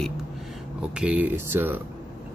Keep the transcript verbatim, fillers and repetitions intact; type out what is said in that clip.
Okay, it's a.